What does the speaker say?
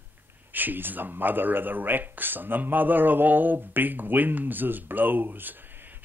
She's the mother of the wrecks and the mother of all big winds as blows.